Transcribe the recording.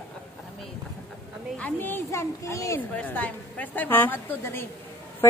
Amazing. Amazing clean. First time. First time Ha? Adto diri.